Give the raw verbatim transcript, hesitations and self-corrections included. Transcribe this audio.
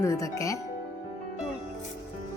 ഇതൊക്കെ.